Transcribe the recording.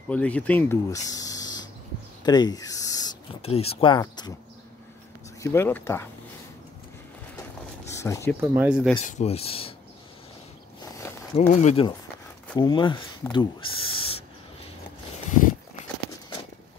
Olha, aqui tem duas. Três. Três, quatro. Isso aqui vai lotar. Isso aqui é para mais de 10 flores. Então vamos ver de novo. Uma, duas.